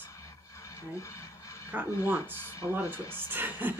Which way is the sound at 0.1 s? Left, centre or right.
Left.